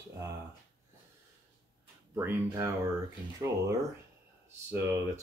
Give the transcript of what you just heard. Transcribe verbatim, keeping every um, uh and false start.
Uh, brain power controller. So that's